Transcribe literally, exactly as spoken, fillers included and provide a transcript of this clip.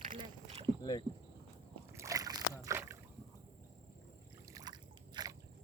Lake.